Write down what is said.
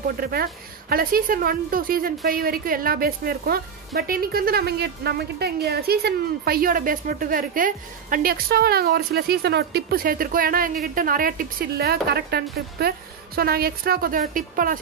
போட்டிருப்பேன். அதில் season 1 to season 5 வரைக்கும் எல்லா பேஸுமே இருக்கும். பட் இன்றைக்கி வந்து நம்மக்கிட்ட இங்கே சீசன் 5ஓட பேஸ் மட்டும் தான் இருக்குது. அண்ட் எக்ஸ்ட்ராவாக நாங்கள் ஒரு சில சீசனோட டிப்பு சேர்த்துருக்கோம். ஏன்னா எங்ககிட்ட நிறையா டிப்ஸ் இல்லை, கரெக்டான டிப்பு. ஸோ நாங்கள் எக்ஸ்ட்ரா கொஞ்சம் டிப்பெல்லாம்.